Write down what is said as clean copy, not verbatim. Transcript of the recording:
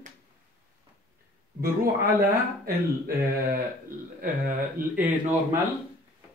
بنروح على ال A normal.